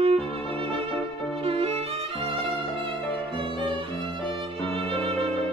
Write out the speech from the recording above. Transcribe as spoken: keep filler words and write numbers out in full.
(no speech)